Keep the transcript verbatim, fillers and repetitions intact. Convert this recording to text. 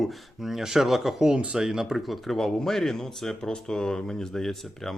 м, Шерлока Холмса і, наприклад, Криваву Мері, ну, це просто, мені здається, прям.